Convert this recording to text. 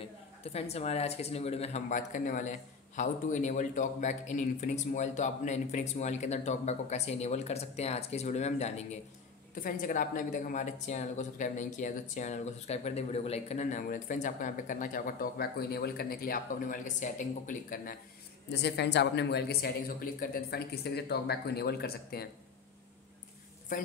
तो फ्रेंड्स, हमारे आज के इस वीडियो में हम बात करने वाले हैं how to enable talk back in Infinix mobile. तो आप अपने इन्फिनिक्स मोबाइल के अंदर टॉक बैक को कैसे इनेबल कर सकते हैं, आज के इस वीडियो में हम जानेंगे। तो फ्रेंड्स, अगर आपने अभी तक हमारे चैनल को सब्सक्राइब नहीं किया है तो चैनल को सब्सक्राइब कर दे, वीडियो को लाइक करना ना भूलें। तो फ्रेंड्स, आपको यहाँ पे करना क्या होगा, टॉक बैक को इनेबल करने के लिए आपको अपने मोबाइल के सेटिंग को क्लिक करना है। जैसे फ्रेंड्स आप अपने मोबाइल के सेटिंग्स को क्लिक करते हैं तो फ्रेंड्स किस तरीके से टॉक बैक को इनेबल कर सकते हैं। फ्रेंड्स।